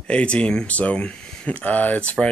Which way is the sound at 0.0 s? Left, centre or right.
Centre.